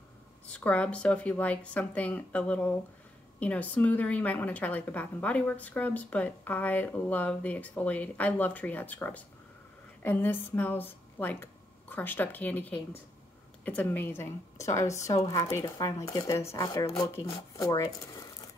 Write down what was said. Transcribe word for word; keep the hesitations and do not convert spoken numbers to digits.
Scrub. So if you like something a little, you know, smoother, you might wanna try like the Bath and Body Works scrubs, but I love the exfoliate. I love Tree Hut scrubs. And this smells like crushed up candy canes. It's amazing. So I was so happy to finally get this after looking for it.